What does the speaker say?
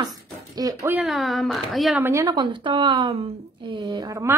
Hoy a la mañana cuando estaba armando.